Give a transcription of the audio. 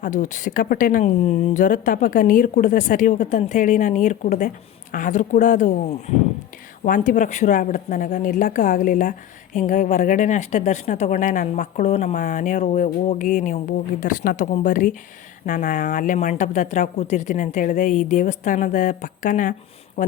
ಅದು ಸಿಕ್ಕಾಪಟ್ಟೆ ನಂಗೆ ಜ್ವರದ ತಾಪಕ್ಕೆ ನೀರು ಕುಡಿದ್ರೆ ಸರಿ ಹೋಗುತ್ತೆ ಅಂಥೇಳಿ ನಾನು ನೀರು ಕುಡಿದೆ. ಆದರೂ ಕೂಡ ಅದು ವಾಂತಿ ಬರೋಕೆ ಶುರು ಆಗ್ಬಿಡ್ತು ನನಗೆ, ನಿಲ್ಲಕ್ಕೆ ಆಗಲಿಲ್ಲ. ಹಿಂಗಾಗಿ ಹೊರ್ಗಡೆನೇ ಅಷ್ಟೇ ದರ್ಶನ ತೊಗೊಂಡೆ. ನನ್ನ ಮಕ್ಕಳು, ನಮ್ಮ ಮನೆಯವರು ಹೋಗಿ, ನೀವು ಹೋಗಿ ದರ್ಶನ ತೊಗೊಂಬರ್ರಿ, ನಾನು ಅಲ್ಲೇ ಮಂಟಪದ ಹತ್ರ ಕೂತಿರ್ತೀನಿ ಅಂತ ಹೇಳಿದೆ. ಈ ದೇವಸ್ಥಾನದ ಪಕ್ಕನ.